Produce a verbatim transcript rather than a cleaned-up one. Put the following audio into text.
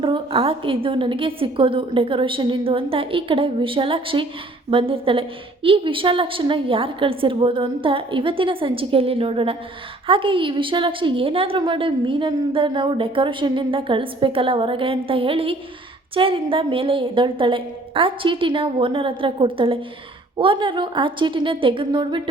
ಆ ಇದು ನನಗೆ ಸಿಕ್ಕೋದು ಡೆಕೋರೇಷನಿಂದು ಅಂತ ಈ ಕಡೆ ವಿಶಾಲಾಕ್ಷಿ ಬಂದಿರ್ತಾಳೆ. ಈ ವಿಶಾಲಾಕ್ಷಿನ ಯಾರು ಕಳಿಸಿರ್ಬೋದು ಅಂತ ಇವತ್ತಿನ ಸಂಚಿಕೆಯಲ್ಲಿ ನೋಡೋಣ. ಹಾಗೆ ಈ ವಿಶಾಲಾಕ್ಷಿ ಏನಾದರೂ ಮಾಡಿ ಮೀನಂದ ನಾವು ಡೆಕೋರೇಷನ್ನಿಂದ ಕಳಿಸ್ಬೇಕಲ್ಲ ಹೊರಗೆ ಅಂತ ಹೇಳಿ ಚೇರಿಂದ ಮೇಲೆ ಎದ್ದೊಳ್ತಾಳೆ. ಆ ಚೀಟಿನ ಓನರ್ ಹತ್ರ ಕೊಡ್ತಾಳೆ. ಓನರು ಆ ಚೀಟಿನ ತೆಗೆದು ನೋಡಿಬಿಟ್ಟು.